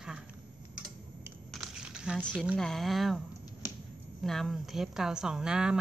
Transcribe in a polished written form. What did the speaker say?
ค่ะ5ชิ้นแล้ว นำเทปกาวสองหน้า